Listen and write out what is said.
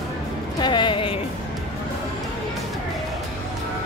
Hey.